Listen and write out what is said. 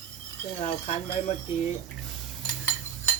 ซึ่งเราคั้นไว้เมื่อกี้